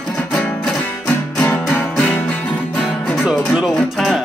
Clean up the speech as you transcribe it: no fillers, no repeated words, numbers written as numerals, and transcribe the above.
It's a good old time.